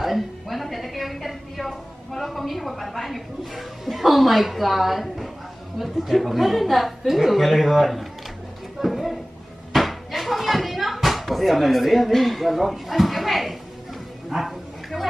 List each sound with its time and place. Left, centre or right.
0.0 s a woman's voice: centre
8.8 s a sound: centre
14.3 s bow-wow: centre